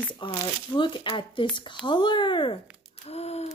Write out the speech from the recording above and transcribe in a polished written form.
Look at this color.